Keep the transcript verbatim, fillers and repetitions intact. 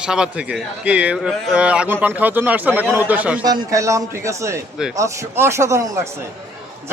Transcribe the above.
সাভার থেকে কি আহ, আগুন পান খাওয়ার জন্য আসছেন না কোনো উদ্দেশ্য আসছেন? পান খাইলাম, ঠিক আছে, জি। অস- অসাধারণ লাগছে।